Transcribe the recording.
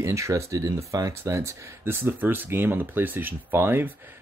Interested in the fact that this is the first game on the PlayStation 5.